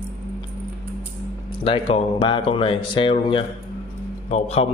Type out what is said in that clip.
Đây còn ba con này sale luôn nha. 10.